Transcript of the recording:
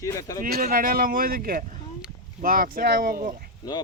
ಚೀಲ ನಡೆಯಲ್ಲ ಇದಕ್ಕೆ, ಬಾಕ್ಸೇ ಆಗ್ಬೇಕು.